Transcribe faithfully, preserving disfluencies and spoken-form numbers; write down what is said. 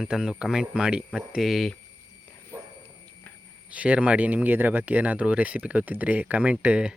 ಅಂತಂದು ಕಮೆಂಟ್ ಮಾಡಿ ಮತ್ತು ಶೇರ್ ಮಾಡಿ. ನಿಮಗೆ ಇದರ ಬಗ್ಗೆ ಏನಾದರೂ ರೆಸಿಪಿ ಗೊತ್ತಿದ್ದರೆ ಕಮೆಂಟ್.